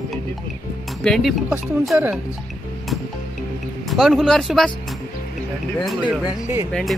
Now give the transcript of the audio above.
भेन्डी फुल कस्तो हुन्छ र? कौन फुल अरे सुभाष? भेन्डी। भेन्डी।